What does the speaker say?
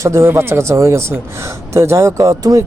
সাথে হয়ে বাচ্চা কাচ্চা হয়ে গেছে। তো যাই হোক, তুমি